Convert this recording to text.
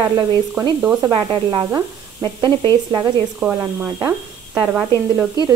జార్లో వేసుకొని దోశ బ్యాటర్ లాగా మెత్తని పేస్ట్ లాగా చేసుకోవాలన్నమాట. తర్వాత ఇందులోకి